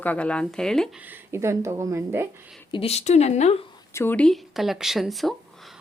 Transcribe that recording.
ಅಂತ ಹೇಳಿ ಇದೊಂದು ತೊಗೊಂಬಂದೆ. ಇದಿಷ್ಟು ನನ್ನ ಚೂಡಿ ಕಲೆಕ್ಷನ್ಸು.